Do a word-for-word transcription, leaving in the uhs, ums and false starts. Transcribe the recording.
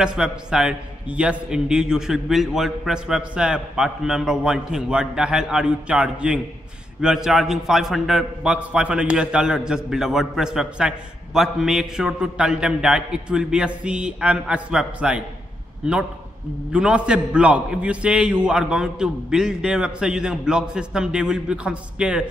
Website. Yes, indeed, you should build WordPress website, but remember one thing, what the hell are you charging? You are charging five hundred bucks, five hundred U S dollar, just build a WordPress website, but make sure to tell them that it will be a C M S website. Not, do not say blog. If you say you are going to build their website using a blog system, they will become scared.